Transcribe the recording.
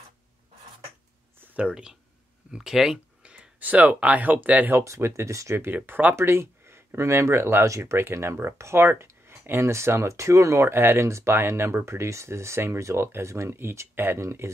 30. Okay, so I hope that helps with the distributive property. Remember, it allows you to break a number apart, and the sum of two or more addends by a number produces the same result as when each addend is